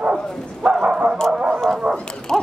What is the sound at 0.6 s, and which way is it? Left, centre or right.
Bow-wow, centre.